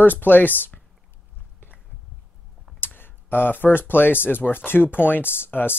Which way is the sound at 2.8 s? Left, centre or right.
Left.